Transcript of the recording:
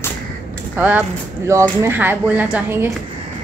और आप व्लॉग में हाय बोलना चाहेंगे?